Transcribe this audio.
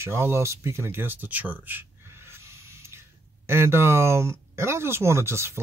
Y'all love speaking against the church. And I just want to just